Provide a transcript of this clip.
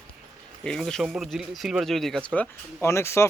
এগুলো কিন্তু সম্পূর্ণ সিলভার জরি দিয়ে কাজ করা, অনেক সফট।